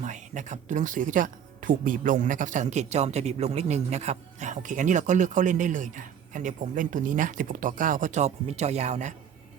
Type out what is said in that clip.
ม่นะครับ ตัวหนังสือก็จะถูกบีบลงนะครับ สังเกตจอมจะบีบลงเล็กนึงนะครับโอเคอันนี้เราก็เลือกเข้าเล่นได้เลยนะงั้นเดี๋ยวผมเล่นตัวนี้นะ 16:9 เพราะจอผมเป็นจอยาวนะ